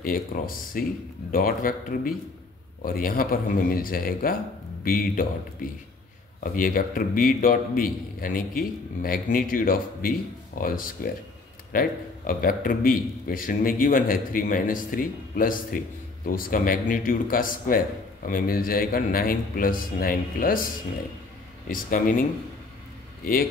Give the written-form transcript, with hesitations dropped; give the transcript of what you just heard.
A cross C dot vector B और यहाँ पर हमें मिल जाएगा B dot B. अब ये vector B dot B यानी कि magnitude of B whole square, right. अब vector B question में गिवन है 3 - 3 + 3, तो उसका मैग्नीट्यूड का स्क्वायर हमें मिल जाएगा 9 + 9 + 9। इसका मीनिंग ए।